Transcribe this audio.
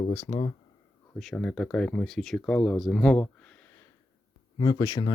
Весна, хоча не така, як ми всі чекали, а зимова. Ми починаємо.